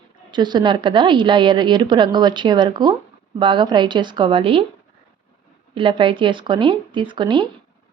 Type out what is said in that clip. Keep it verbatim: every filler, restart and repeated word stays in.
చూస్తున్నారు కదా, ఇలా ఎరుపు రంగు వచ్చే వరకు బాగా ఫ్రై చేసుకోవాలి. ఇలా ఫ్రై చేసుకొని తీసుకొని.